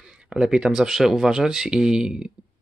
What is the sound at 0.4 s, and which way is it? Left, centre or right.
Speech, centre.